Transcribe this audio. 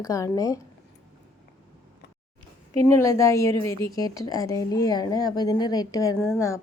കാണണേ. പിന്നുള്ളതാ ഈ ഒരു വെരിഗേറ്റഡ് അരേലിയയാണ്. അപ്പോൾ ഇതിന്റെ റേറ്റ് വരുന്നത്.